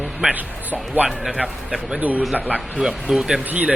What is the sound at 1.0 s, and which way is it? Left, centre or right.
Speech, right.